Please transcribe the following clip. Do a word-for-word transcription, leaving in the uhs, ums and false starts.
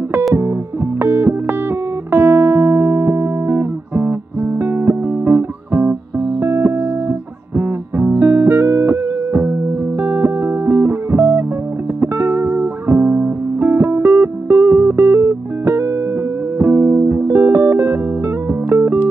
(no speech)